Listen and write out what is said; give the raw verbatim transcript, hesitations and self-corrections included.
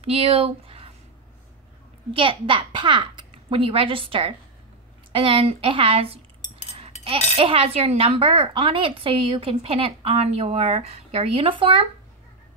You get that pack when you register, and then it has it, it has your number on it, so you can pin it on your your uniform.